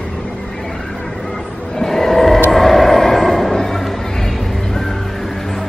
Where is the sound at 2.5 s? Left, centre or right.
Centre.